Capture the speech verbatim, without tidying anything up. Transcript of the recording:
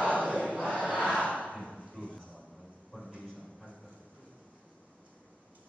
รูปสอนคนปีสองพัน